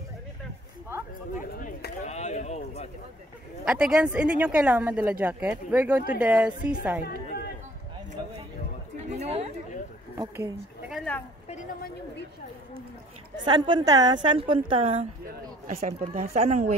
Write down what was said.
Ate Gans, hindi nyo kailangan madala jacket. We're going to the seaside. No? Okay. Teka lang, pwede naman yung beach. Saan punta? Saan punta? Ay, saan punta? Saan ang way?